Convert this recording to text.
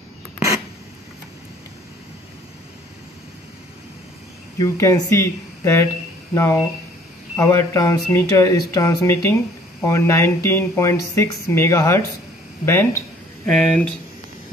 You can see that now our transmitter is transmitting on 19.6 megahertz band, and